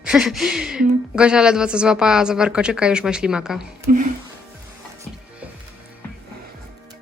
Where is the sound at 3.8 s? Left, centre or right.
Right.